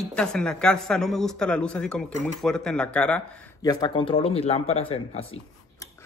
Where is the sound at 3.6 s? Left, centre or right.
Centre.